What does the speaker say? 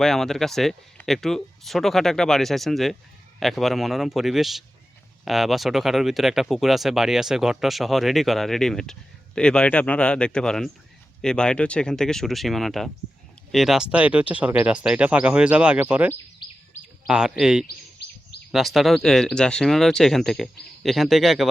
ভাই আমাদের কাছে একটু ছোটোখাটো একটা বাড়ি চাইছেন যে একেবারে মনোরম পরিবেশ বা ছোটোখাটোর ভিতরে একটা পুকুর আছে, বাড়ি আছে, ঘরটা সহ রেডি করা, রেডিমেড। তো এই বাড়িটা আপনারা দেখতে পারেন। এই বাড়িটা হচ্ছে এখান থেকে শুরু সীমানাটা। এই রাস্তা, এটা হচ্ছে সরকারি রাস্তা, এটা ফাঁকা হয়ে যাবে আগে পরে। আর এই রাস্তাটা যা সীমানাটা হচ্ছে এখান থেকে একেবারে।